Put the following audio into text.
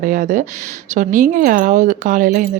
கிடையாது. ஸோ நீங்கள் யாராவது காலையில் இந்த